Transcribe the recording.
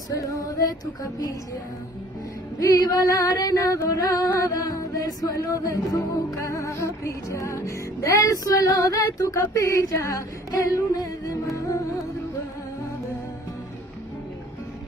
Suelo de tu capilla, viva la arena dorada del suelo de tu capilla, del suelo de tu capilla, el lunes de madrugada.